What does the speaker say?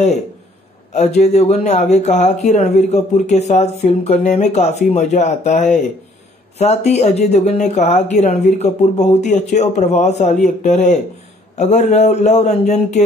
है। अजय देवगन ने आगे कहा कि रणबीर कपूर के साथ फिल्म करने में काफी मजा आता है। साथ ही अजय देवगन ने कहा कि रणबीर कपूर बहुत ही अच्छे और प्रभावशाली एक्टर है। अगर लव रंजन के।